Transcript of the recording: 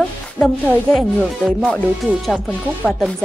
Đồng thời gây ảnh hưởng tới mọi đối thủ trong phân khúc và tầm giá.